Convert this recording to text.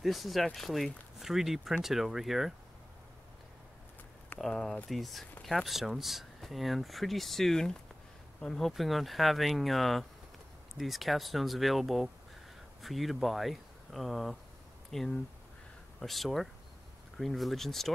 This is actually 3D printed over here, these capstones, and pretty soon I'm hoping on having these capstones available for you to buy in our store, Green Religion Store.